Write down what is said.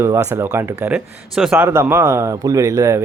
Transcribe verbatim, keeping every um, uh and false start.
வாசலில் உட்காந்துருக்காரு. ஸோ சாரதாம்மா புல்வெளியில்.